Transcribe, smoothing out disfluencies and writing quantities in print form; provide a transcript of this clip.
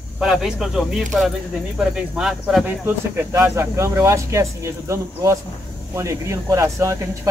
Parabéns, Claudiomir, parabéns, Ademir, parabéns, Marta, parabéns a todos os secretários da Câmara. Eu acho que é assim, ajudando o próximo, com alegria no coração, é que a gente faz.